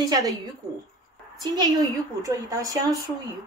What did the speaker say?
剩下的鱼骨，今天用鱼骨做一道香酥鱼。